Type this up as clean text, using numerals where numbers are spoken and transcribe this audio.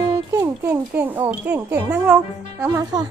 เก่งเก่งเก่งโอ้เก่งเก่งนั่งลงเอามาค่ะ